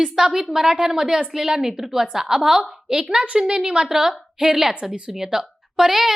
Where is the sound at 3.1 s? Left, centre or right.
Right; by 6.1 s centre.